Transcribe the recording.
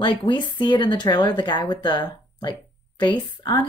Like, we see it in the trailer, the guy with the, like, face on